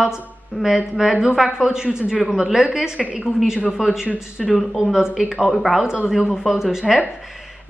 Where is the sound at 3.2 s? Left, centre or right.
Centre.